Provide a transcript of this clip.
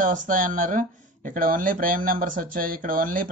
వస్తాయన్నారు. ఇక్కడ only prime numbers వచ్చాయి, ఇక్కడ ఓన్లీ.